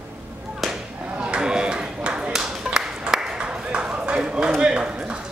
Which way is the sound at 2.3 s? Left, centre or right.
Centre.